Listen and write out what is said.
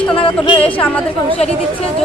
নাগাদ ওনারা এসে আমাদেরকে হুঁশিয়ারি দিচ্ছে।